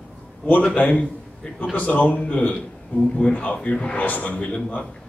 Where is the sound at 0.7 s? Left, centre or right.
Left.